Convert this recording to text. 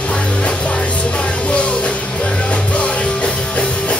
I got a place to make the world a better place.